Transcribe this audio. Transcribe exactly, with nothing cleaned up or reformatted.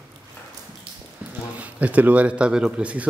Este lugar está pero preciso.